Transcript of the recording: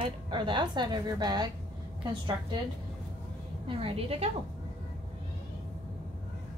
Or the outside of your bag constructed and ready to go.